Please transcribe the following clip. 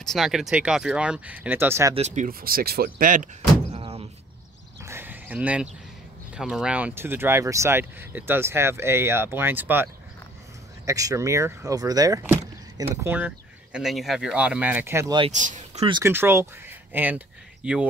It's not going to take off your arm, and it does have this beautiful 6-foot bed. And then come around to the driver's side. It does have a blind spot extra mirror over there in the corner. And then you have your automatic headlights, cruise control, and your